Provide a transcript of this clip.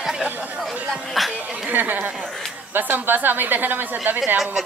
Basang-basa, may dala naman siya damit. Kaya mo.